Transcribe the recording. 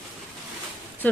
So